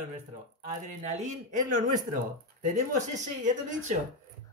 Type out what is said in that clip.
Nuestro. Adrenalyn es lo nuestro. Tenemos ese, ya te lo he dicho.